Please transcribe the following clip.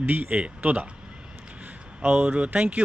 तोदा। और thank you.